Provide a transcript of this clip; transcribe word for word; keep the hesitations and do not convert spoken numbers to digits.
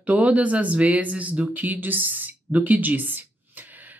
Todas as vezes do que disse, do que disse.